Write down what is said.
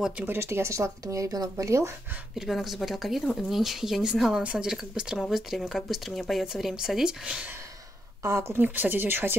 Вот, тем более, что я сажала, когда у меня ребенок болел, ребенок заболел ковидом, и я не знала, на самом деле, как быстро мы выздоровеем, как быстро мне появится время посадить. А клубнику посадить очень хотелось.